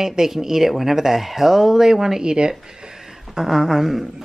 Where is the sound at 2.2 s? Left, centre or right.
Right.